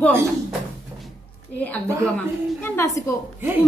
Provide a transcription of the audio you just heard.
Goonga. E Allah joomam. Ganda si ko.